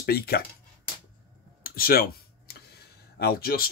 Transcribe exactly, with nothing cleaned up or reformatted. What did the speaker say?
Speaker. So I'll just